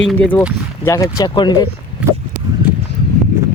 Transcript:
Link দিয়ে দেবো, যাকে চেক করে নেবে।